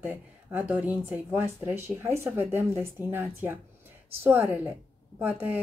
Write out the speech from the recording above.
A dorinței voastre și hai să vedem destinația. Soarele. Poate.